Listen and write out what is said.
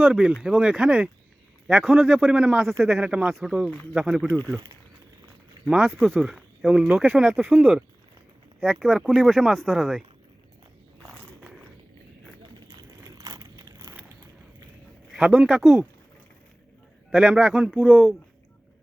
বিল, এবং এখানে এখনও যে পরিমাণে মাছ আছে, দেখেন একটা মাছ ছোটো জাপানি ফুটে উঠলো, মাছ প্রচুর এবং লোকেশন এত সুন্দর, একেবারে কুলি বসে মাছ ধরা যায়। সাধন কাকু, তাহলে আমরা এখন পুরো।